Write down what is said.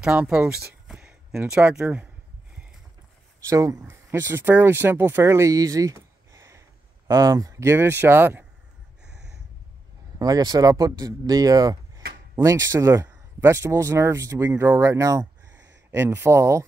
Compost in the tractor. So this is fairly simple, fairly easy. Give it a shot. And like I said, I'll put the links to the vegetables and herbs that we can grow right now in the fall.